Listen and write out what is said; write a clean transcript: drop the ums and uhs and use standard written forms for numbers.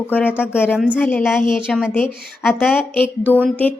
Cooker आता गरम झालेला आहे. याच्यामध्ये आता एक 2 ते